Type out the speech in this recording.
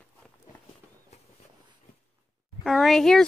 Alright, here's